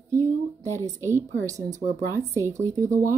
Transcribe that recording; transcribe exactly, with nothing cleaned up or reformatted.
Few, that is eight persons, were brought safely through the water.